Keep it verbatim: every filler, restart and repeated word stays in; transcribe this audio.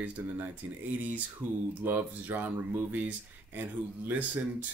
In the nineteen eighties, who loved genre movies and who listened.